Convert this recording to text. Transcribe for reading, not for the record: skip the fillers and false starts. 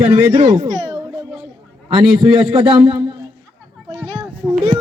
वेद्रू आणि सुयश कदम. पहिले पुढे.